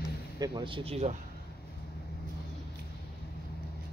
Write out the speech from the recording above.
Peb mam li sib ntsib dua.